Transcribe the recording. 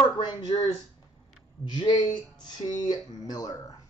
York Rangers, JT Miller.